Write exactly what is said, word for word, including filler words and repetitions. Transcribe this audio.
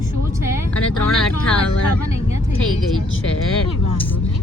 શું છે? અને ત્રણ અઠ્ઠાવન અહીંયા થઈ ગઈ છે. કોઈ વાંધો નહીં.